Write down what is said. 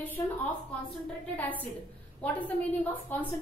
Of concentrated acid. What is the meaning of concentrated?